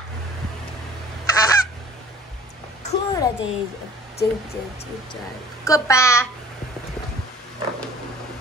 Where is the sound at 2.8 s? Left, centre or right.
Left.